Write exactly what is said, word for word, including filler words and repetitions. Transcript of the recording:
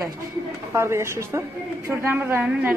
Harda yaşayırsan? Kürdəmir rayonu.